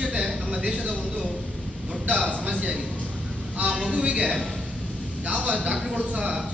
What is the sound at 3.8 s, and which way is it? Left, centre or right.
Speech, right.